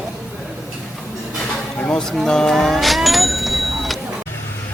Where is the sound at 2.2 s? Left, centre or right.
Centre.